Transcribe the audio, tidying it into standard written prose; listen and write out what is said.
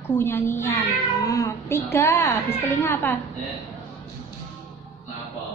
Nyanyian. Tiga, habis telinga apa? Apa?